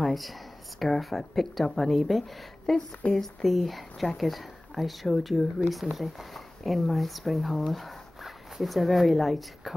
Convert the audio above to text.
White scarf I picked up on eBay. This is the jacket I showed you recently in my spring haul. It's a very light.